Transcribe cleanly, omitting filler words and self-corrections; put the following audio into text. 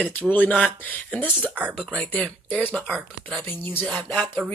It's really not. And this is the art book right there. There's my art book that I've been using. I have to